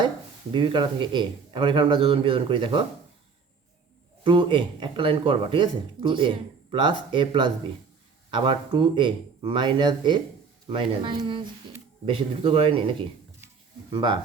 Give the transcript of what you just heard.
B B কাটা থেকে এ। এখন এখানে আমরা যোজন বিয়োজন করি। দেখো, টু এ, একটা লাইন করবা, ঠিক আছে? Two a plus a plus b, আবার two a minus a minus minus B. বেশি দ্রুত করেনি নাকি? বা।